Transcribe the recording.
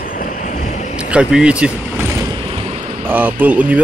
Как вы видите, был